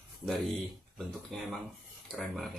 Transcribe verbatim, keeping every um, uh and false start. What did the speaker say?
Dari bentuknya emang keren banget ya.